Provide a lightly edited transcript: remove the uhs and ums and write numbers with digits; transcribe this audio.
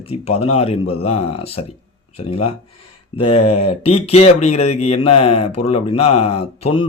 16 என்பது தான் சரி. சரிங்களா? இந்த டிகே அப்படிங்கிறதுக்கு என்ன பொருள் அப்படின்னா தொன்று.